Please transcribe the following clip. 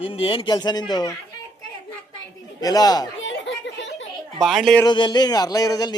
ನಿಂದು ಏನು ಕೆಲಸ ನಿಂದು? ಎಲ್ಲ ಬಾಂಡ್ಲಿ ಇರೋದೆಲ್ಲಿ, ಅರ್ಲ ಇರೋದೆಲ್ಲಿ?